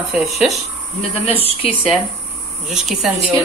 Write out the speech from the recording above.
فيها الشش. هنا درنا جوج كيسان. جوج كيسان ديال.